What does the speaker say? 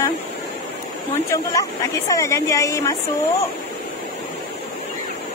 Moncong tu lah. Tak kisahlah, janji air masuk.